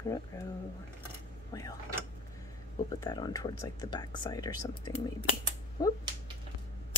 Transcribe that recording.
Well, we'll put that on towards like the back side or something maybe. Whoop.